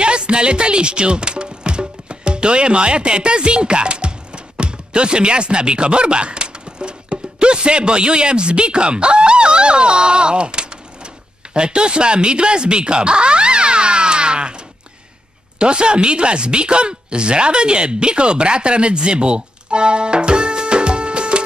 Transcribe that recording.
Jaz na letališču. To je moja teta Zinka. Tu sem jaz na bikoborbah. Tu se bojujem z bikom. Tu sva midva z bikom. To sva midva z bikom, zraven je bikov bratranec Zebu.